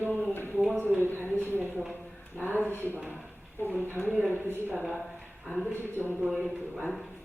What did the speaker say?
보건소에 다니시면서 나아지시거나 혹은 당뇨약을 드시다가 안 드실 정도의 그